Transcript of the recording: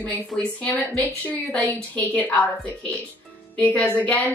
May fleece Hammit, make sure that you take it out of the cage, because again,